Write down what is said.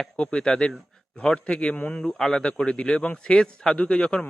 এক কোপে তাদের ধর থেকে মুন্ডু আলাদা করে দিল এবং শেষ সাধুকে যখন।